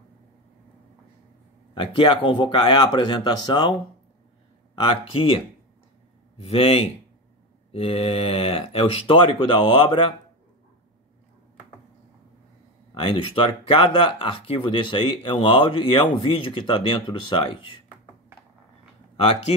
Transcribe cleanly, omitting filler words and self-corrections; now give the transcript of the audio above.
Aqui é a apresentação. Aqui vem é o histórico da obra. Ainda o histórico. Cada arquivo desse aí é um áudio e é um vídeo que está dentro do site. Aqui